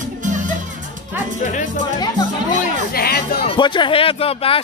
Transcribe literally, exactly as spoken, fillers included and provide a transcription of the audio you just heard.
Put your hands up. Put your hands up, Ash.